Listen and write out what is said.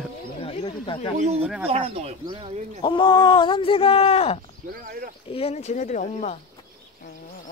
이거 줄까? 자, 이거 하나 넣어요. 어머, 삼세가. 얘는 쟤네들 엄마.